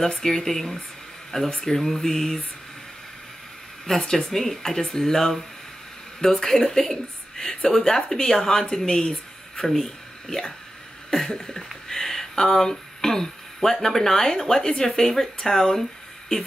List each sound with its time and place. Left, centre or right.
0.0 s speech: centre
1.8 s speech: centre
3.8 s speech: centre
9.7 s speech: centre
11.1 s speech: centre
14.7 s speech: left
15.0 s speech: centre